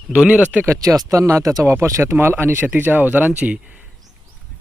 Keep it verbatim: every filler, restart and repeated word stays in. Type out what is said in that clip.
दोन्ही रस्ते कच्चे असताना त्याचा वापर शेतमाल आणि शेतीच्या अवजारांची.